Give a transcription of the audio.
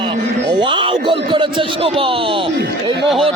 Wow, গোল করেছে শুভ। এই মুহূর্তে।